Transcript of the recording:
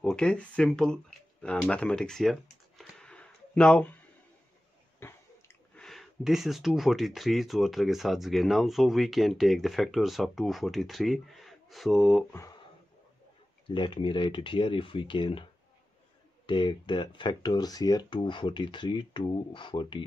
Okay, simple mathematics here. Now this is 243 ژور ترٛےٚ گٔے 7، زٕ گٔے 9. So we can take the factors of 243. So let me write it here. If we can take the factors here, 243, 240.